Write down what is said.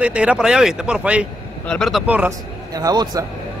Te irá para allá, viste, porfa, ahí. Con Alberto Porras, en Jabotza.